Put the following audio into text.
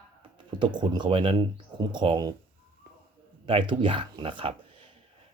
พุทธคุณเขาไว้นั้นคุ้มครอง ได้ทุกอย่างนะครับ